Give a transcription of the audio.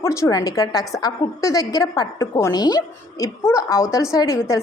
ఇప్పుడు చూడండి, ఇక్కడ టక్స్ ఆ కుట్టు దగ్గర పట్టుకొని ఇప్పుడు అవతల సైడ్ ఇవతల.